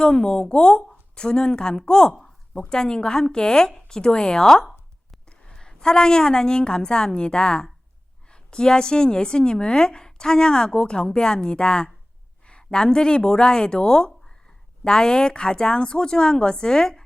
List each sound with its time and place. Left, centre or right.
0.0 s a woman's voice: centre